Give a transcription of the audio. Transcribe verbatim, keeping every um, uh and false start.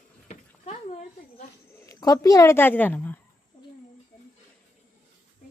கொப்பியில் எடுத்தாச்சு தானம்மா.